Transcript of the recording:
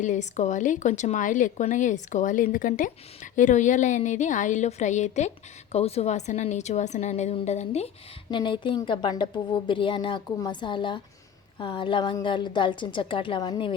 వేసుకోవాలి. కొంచెం ఆయిల్ ఎక్కువనే వేసుకోవాలి, ఎందుకంటే ఈ రొయ్యలు అనేది ఆయిల్లో ఫ్రై అయితే కౌసు వాసన, నీచు వాసన అనేది ఉండదండి. నేనైతే ఇంకా బండ పువ్వు, బిర్యానీ ఆకు, మసాలా, లవంగాలు, దాల్చిన చెక్క అట్లా అవన్నీ.